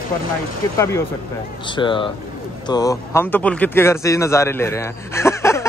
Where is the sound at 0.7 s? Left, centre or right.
Centre.